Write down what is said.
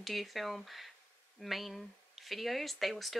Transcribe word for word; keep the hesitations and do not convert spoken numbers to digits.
Do film main videos, they will still